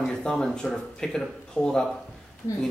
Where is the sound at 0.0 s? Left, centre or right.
Centre.